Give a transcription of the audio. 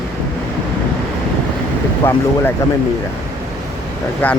เป็นความรู้อะไรก็ไม่มีแหละ แต่การ